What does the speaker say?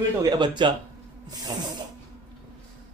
हो गया बच्चा।